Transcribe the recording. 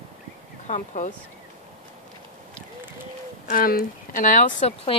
Compost. And I also